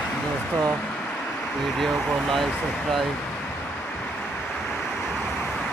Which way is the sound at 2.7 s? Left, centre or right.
Centre.